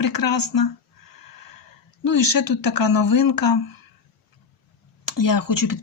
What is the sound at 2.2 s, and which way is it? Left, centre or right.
Speech, left.